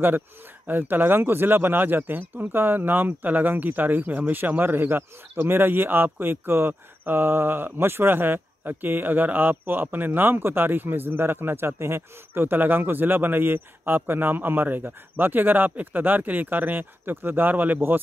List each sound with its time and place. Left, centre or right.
0.7 s speech: right